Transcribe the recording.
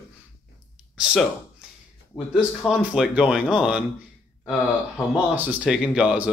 So, with this conflict going on, Hamas has taken Gaza.